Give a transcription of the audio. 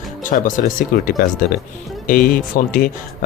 6 বছরের সিকিউরিটি প্যাচ দেবে। এই ফোনটি।